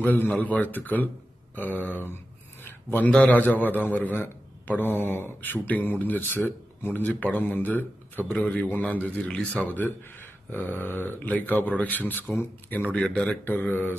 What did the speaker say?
பொங்கல் நல்வாழ்த்துக்கள். வந்தா ராஜாவா தான் வருவேன் படம் ஷூட்டிங் முடிஞ்சிருச்சு. முடிஞ்சு படம் வந்து பிப்ரவரி 1ஆம் தேதி ரிலீஸ் ஆகுது. லைக்கா ப்ரொடக்ஷன்ஸ்க்கும் என்னுடைய டைரக்டர்.